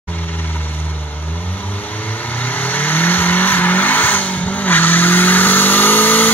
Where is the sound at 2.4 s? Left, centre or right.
Left.